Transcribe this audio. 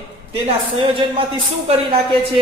તેના સંયોજનમાંથી શું કરી નાખે છે?